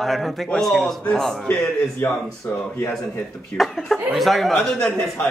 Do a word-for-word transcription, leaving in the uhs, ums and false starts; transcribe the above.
I don't think my skin is Well, this flawless. Kid is young, so he hasn't hit the puberty. What are you talking about? Other than his height.